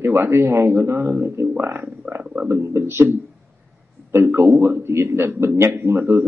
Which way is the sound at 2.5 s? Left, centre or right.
Right.